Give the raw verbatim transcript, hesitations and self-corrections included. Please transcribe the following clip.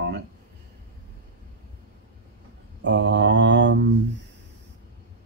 On it. Um.